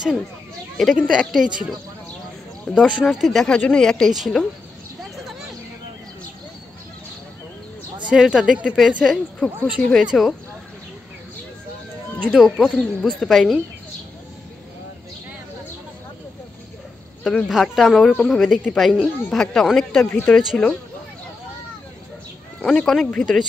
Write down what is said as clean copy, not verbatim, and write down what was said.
এটা কিন্তু একটাই ছিল, দর্শনার্থী দেখার জন্য একটাই ছিল। ছেলেটা দেখতে পেয়েছে, খুব খুশি হয়েছে ও, যদিও ও প্রথম বুঝতে পারেনি। তবে বাঘটা আমরা ওরকমভাবে দেখতে পাইনি, বাঘটা অনেকটা ভিতরে ছিল, অনেক অনেক ভিতরে।